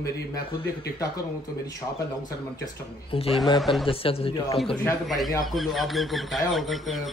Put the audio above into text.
मैं खुद भी एक टिकटॉकर हूँ, तो मेरी शॉप है लॉन्ग साइड मैनचेस्टर में। जी, मैं पहले दसिया तुसी टिकटॉकर। शायद भाई ने आप लोगों को बताया होगा कि।